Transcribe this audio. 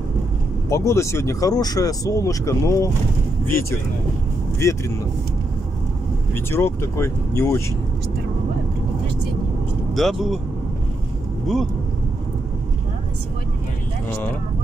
Погода сегодня хорошая, солнышко, но ветер. Ветрено. Ветерок такой не очень. Штормовое предупреждение. Да, было. Было? Да, на сегодня передали штормовое.